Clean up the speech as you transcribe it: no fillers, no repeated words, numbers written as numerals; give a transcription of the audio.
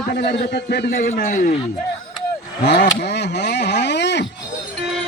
వారి జత పోటీలో ఉన్నాయి. ఆహాహాహా.